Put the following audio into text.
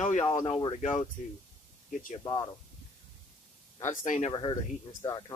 Know y'all know where to go to get you a bottle. I just ain't never heard of Heatonist.com.